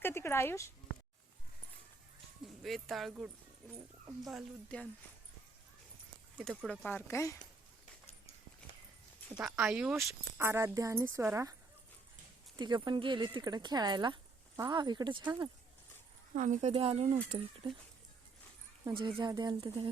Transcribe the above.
का तिकडं आयुष? वेताळ गुड बाल उद्यान, इथं पुढं पार्क आहे. आता आयुष, आराध्या आणि स्वरा तिघं पण गेले तिकडं खेळायला. हा, इकडे छान आहे. आम्ही कधी आलो नव्हतो इकडे, म्हणजे ह्याच्या आधी आलो तर.